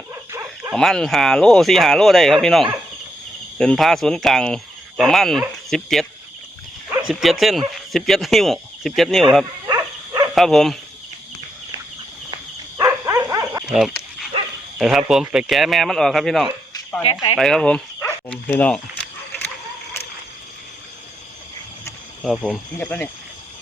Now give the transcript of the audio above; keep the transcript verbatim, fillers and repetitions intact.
ประมาณห้าโลสี่ห้าโลได้ครับพี่น้อง เป็นผ้าศูนย์กลางประมาณสิบเจ็ด สิบเจ็ดเส้นสิบเจ็ดนิ้วสิบเจ็ดนิ้วครับ ครับผม ครับ ไปครับผมไปแกะแม่มันออกครับพี่น้อง แกะใส่ ไปครับผมผมพี่น้อง ครับผม เงียบแล้วเนี่ย